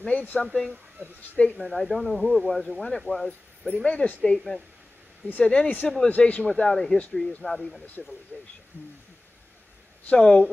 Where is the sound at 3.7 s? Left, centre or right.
Left.